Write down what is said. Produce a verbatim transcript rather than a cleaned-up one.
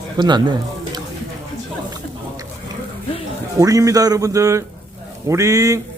끝났네. 오링입니다, 여러분들. 오링.